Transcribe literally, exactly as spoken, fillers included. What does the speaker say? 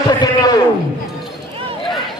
సెకండ్లు.